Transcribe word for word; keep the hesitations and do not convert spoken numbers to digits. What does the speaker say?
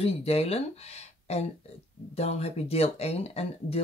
Drie delen. En dan heb je deel één en deel